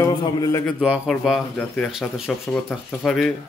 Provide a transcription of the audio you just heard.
আমার ফ্যামিলির লাগি দোয়া করবা, যাতে একসাথে সবসময় থাকতে পারি।